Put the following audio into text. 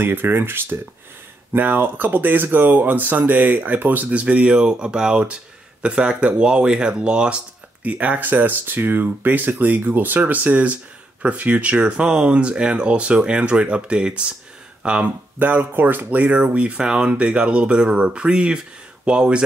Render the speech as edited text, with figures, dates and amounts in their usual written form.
If you're interested. Now, a couple days ago on Sunday, I posted this video about the fact that Huawei had lost the access to basically Google services for future phones and also Android updates. That, of course, later we found they got a little bit of a reprieve. Huawei's